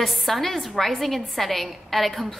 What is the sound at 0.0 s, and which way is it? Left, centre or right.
A woman's voice, centre.